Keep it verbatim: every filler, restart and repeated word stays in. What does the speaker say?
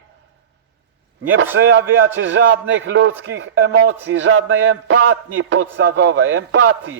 Nie przejawiacie żadnych ludzkich emocji, żadnej empatii podstawowej, empatii.